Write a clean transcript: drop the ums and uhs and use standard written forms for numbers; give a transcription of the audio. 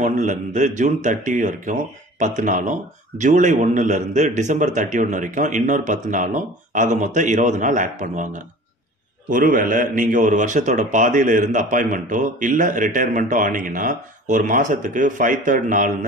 1லேருந்து June 30 வரைக்கும் 10 நாளும், July 1லேருந்து December 31 வரைக்கும் இன்னொரு 10 நாளும், ஆக மொத்தம் 20 நாள் ஆட் பண்ணுவாங்க. ஒருவேளை நீங்கள் ஒரு வருஷத்தோட பாதியில் இருந்து அப்பாயின்மெண்ட்டோ இல்லை ரிட்டையர்மெண்ட்டோ ஆனீங்கன்னா ஒரு மாதத்துக்கு 5/3 நாள்னு.